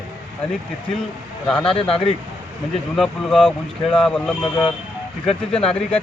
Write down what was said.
आणि तेथील राहणारे नागरिक म्हणजे जुना पुलगाव, गुंजखेडा, वल्लभनगर तिकडचे जे नागरिक आहेत.